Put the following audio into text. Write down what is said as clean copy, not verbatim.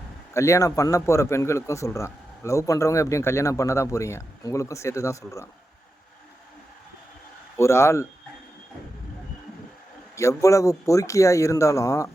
கல்யாணம் பண்ண போகிற பெண்களுக்கும் சொல்கிறேன். லவ் பண்ணுறவங்க எப்படியும் கல்யாணம் பண்ண தான் போகிறீங்க, உங்களுக்கும் சேர்த்து தான் சொல்கிறேன். ஒரு ஆள் எவ்வளவு பொறுக்கியாக இருந்தாலும்.